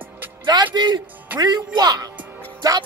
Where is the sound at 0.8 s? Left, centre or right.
Right.